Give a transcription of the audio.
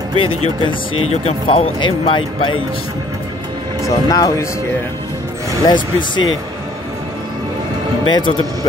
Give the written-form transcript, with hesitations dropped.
Speed you can see, you can follow in my page. So now it's here. Let's be see. Beto the.